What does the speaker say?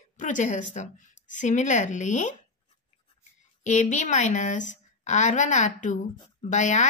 Prove చేసేస్తాం. Similarly AB minus R1 R2 by R.